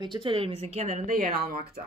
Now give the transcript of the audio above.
Peçetelerimizin kenarında yer almakta.